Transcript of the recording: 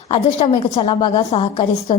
అదృష్టం మీకు చాలా బాగా సహకరిస్తుంది.